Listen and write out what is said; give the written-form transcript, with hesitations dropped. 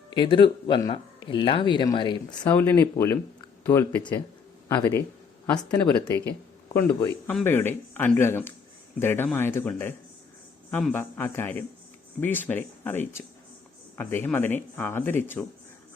എതിരു വന്ന എല്ലാ വീരന്മാരെയും സൗല്യനെ പോലും തോൽപ്പിച്ച് അവരെ ഹസ്തിനപുരത്തേക്ക് കൊണ്ടുപോയി. അംബയുടെ അനുരാഗം ദൃഢമായതുകൊണ്ട് അംബ ആ കാര്യം ഭീഷ്മരെ അറിയിച്ചു. അദ്ദേഹം അതിനെ ആദരിച്ചു.